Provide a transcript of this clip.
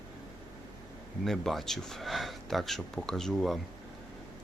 Не бачив. Так що покажу вам.